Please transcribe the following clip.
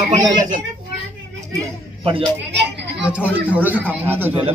पड़ जाओ। मैं थोड़ा थोड़ा सा खाऊंगा तो।